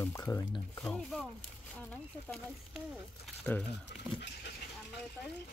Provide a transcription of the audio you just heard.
មិនឃើញហ្នឹងក៏ នេះបងអាហ្នឹងគឺតែនៅស្ទើ ស្ទើ អាមើលទៅ។